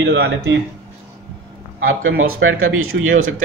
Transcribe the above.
लगा लेते हैं। आपके माउस पैड का भी इशू ये हो सकता है।